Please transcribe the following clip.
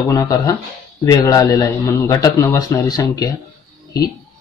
गुणाकार हा वेगळा आलेला आहे, म्हणून गटात न बसणारी संख्या ही.